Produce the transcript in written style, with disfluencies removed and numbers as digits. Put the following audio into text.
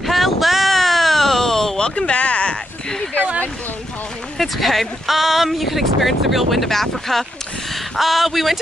Hello! Welcome back. It's gonna be very windblown, Colleen. It's okay. You can experience the real wind of Africa. We went to